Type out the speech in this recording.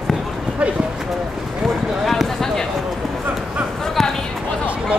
はい。